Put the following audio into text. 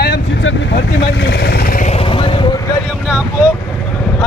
કાયમ શિક્ષકની ભરતી માંગી છે. અમારી રોજગારી અમને આપો.